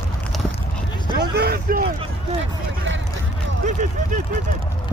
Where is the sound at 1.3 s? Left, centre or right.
Right.